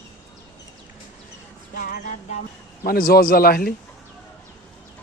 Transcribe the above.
মানে জ্বর জ্বালা আসলি।